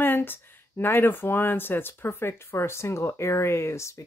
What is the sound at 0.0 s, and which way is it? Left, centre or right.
Speech, left.